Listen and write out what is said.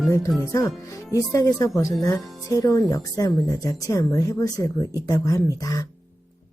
통해서 일상에서 벗어나 새로운 역사 문화적 체험을 해볼 수 있다고 합니다.